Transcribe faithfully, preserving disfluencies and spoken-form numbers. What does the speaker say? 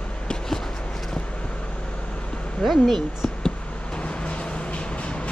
They're neat.